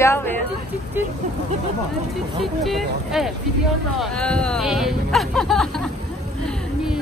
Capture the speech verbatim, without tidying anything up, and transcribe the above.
Eh, video lo. Eh.